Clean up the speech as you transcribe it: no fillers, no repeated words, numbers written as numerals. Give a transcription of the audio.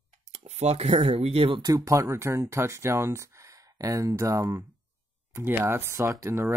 Fucker, we gave up 2 punt return touchdowns, and yeah, that sucked. In the